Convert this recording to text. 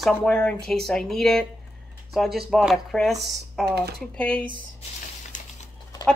Somewhere in case I need it. So I just bought a Crest toothpaste. I